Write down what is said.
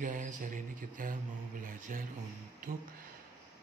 Guys, hari ini kita mau belajar untuk